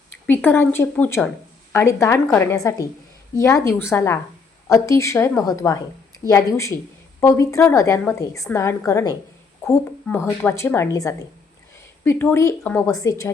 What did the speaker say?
पितरांचे पूजन आणि दान करण्यासाठी या दिवसाला अतिशय महत्त्व आहे. या दिवशी पवित्र नद्यांमध्ये स्नान करणे खूप महत्त्वाचे मानले जाते. पिठोरी अमावस्येच्या.